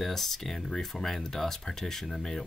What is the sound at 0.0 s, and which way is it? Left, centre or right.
Speech, centre.